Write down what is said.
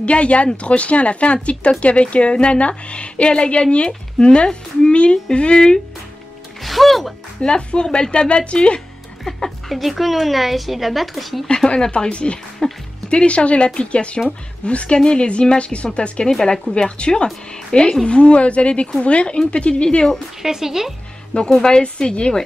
Gaïa, notre chien, elle a fait un TikTok avec Nana et elle a gagné 9000 vues. Fourbe! La fourbe, elle t'a battu. Et du coup, nous, on a essayé de la battre aussi. On n'a pas réussi. Vous téléchargez l'application, vous scannez les images qui sont à scanner, la couverture, et vous allez découvrir une petite vidéo. Je vais essayer. Donc on va essayer, ouais.